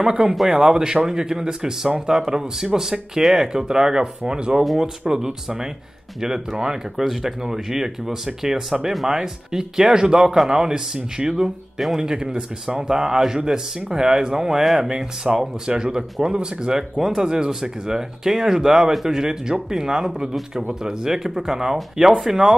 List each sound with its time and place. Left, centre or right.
0.0 s speech: centre
14.6 s speech: centre
15.3 s speech: centre